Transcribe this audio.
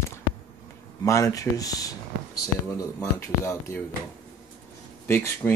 Monitors. Say one of the monitors out there we go. Big screen.